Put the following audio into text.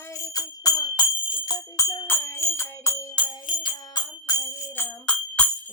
Hare Krishna Krishna Krishna Hare Hare, Hare Ram Hare Ram.